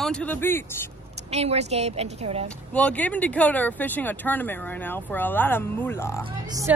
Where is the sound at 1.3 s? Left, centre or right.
Centre.